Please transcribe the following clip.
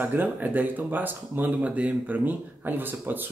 Instagram é Délio Tambasco, manda uma DM para mim, ali você pode